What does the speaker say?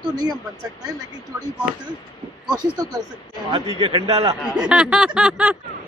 तो नहीं हम बन सकते हैं, लेकिन थोड़ी बहुत कोशिश तो कर सकते हैं। हाथी के खंडाला।